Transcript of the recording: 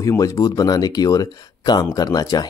भी मजबूत बनाने की ओर काम करना चाहिए।